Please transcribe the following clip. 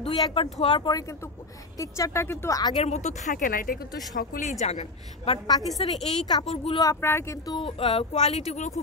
দুই একবার ধোয়ার পরে কিন্তু টেক্সচারটা কিন্তু আগের মতো থাকে না, এটা কিন্তু সকলেই জানেন। বাট পাকিস্তানি এই কাপড়গুলো আপনার কিন্তু কোয়ালিটিগুলো খুব।